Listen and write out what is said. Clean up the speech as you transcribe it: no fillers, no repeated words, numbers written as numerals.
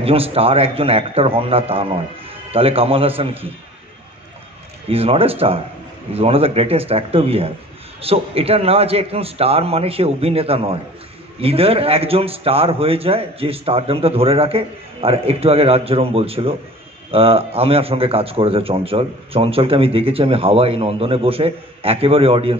একজন স্টার একজন অ্যাক্টর হন না তা নয়। তাহলে কামাল হাসান কি? Is not a star, is one of the greatest actor we have. So এটা না যে একজন স্টার মানে সে অভিনেতা নয়। ইদার একজন স্টার হয়ে যায় যে স্টারডমটা ধরে রাখে। আর একটু আগে রাজ যেরম বলছিল, আমার সঙ্গে কাজ করেছে চঞ্চল, চঞ্চলকে আমি দেখেছি, আমি হাওয়া এই নন্দনে বসে একেবারে অডিয়েন্স।